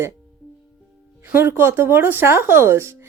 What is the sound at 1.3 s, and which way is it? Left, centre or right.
Speech, right.